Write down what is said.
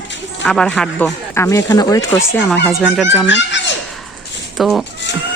আবার হাঁটবো। আমি এখানে ওয়েট করছি আমার হাজব্যান্ডের জন্য। তো।